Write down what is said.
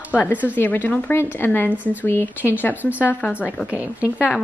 But this was the original print, and then since we changed up some stuff, I was like, okay, I think that I